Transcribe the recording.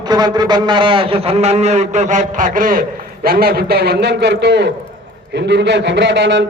मुख्यमंत्री बनणार आहे असे सन्माननीय उद्धवसाहेब ठाकरे यांना सुद्धा वंदन करतो. हिंदू हृदय सम्राटानंतर.